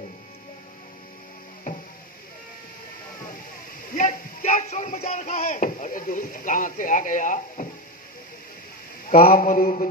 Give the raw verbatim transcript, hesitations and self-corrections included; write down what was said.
ये क्या शोर मचा रखा है? अरे दोस्त कहाँ से आ गया? कामरूप।